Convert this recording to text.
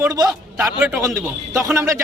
করব, তারপরে টোকন দিব। তখন আমরা।